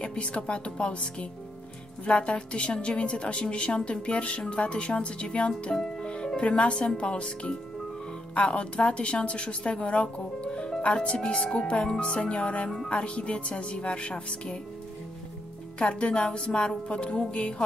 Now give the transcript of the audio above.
Episkopatu Polski. W latach 1981-2009 prymasem Polski, a od 2006 roku arcybiskupem seniorem archidiecezji warszawskiej. Kardynał zmarł po długiej